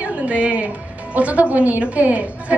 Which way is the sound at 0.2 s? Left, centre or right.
Right.